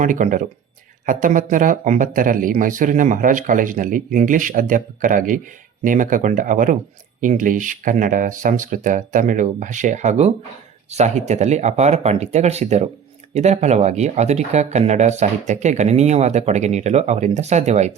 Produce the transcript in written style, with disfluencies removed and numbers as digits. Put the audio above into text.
ಮಾಡಿಕೊಂಡರು. 1909ರಲ್ಲಿ ಮೈಸೂರಿನ ಮಹಾರಾಜ ಕಾಲೇಜಿನಲ್ಲಿ ಇಂಗ್ಲಿಷ್ ಅಧ್ಯಾಪಕರಾಗಿ ನೇಮಕಗೊಂಡ ಅವರು ಇಂಗ್ಲಿಷ್, ಕನ್ನಡ, ಸಂಸ್ಕೃತ, ತಮಿಳು ಭಾಷೆ ಹಾಗೂ ಸಾಹಿತ್ಯದಲ್ಲಿ ಅಪಾರ ಪಾಂಡಿತ್ಯ ಗಳಿಸಿದ್ದರು. ಇದರ ಫಲವಾಗಿ ಆಧುನಿಕ ಕನ್ನಡ ಸಾಹಿತ್ಯಕ್ಕೆ ಗಣನೀಯವಾದ ಕೊಡುಗೆ ನೀಡಲು ಅವರಿಂದ ಸಾಧ್ಯವಾಯಿತು.